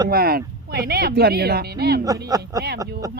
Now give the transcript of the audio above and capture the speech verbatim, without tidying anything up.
ว่า ห่วยแนมอยู่นี่แนมอยู่นี่แนมอยู่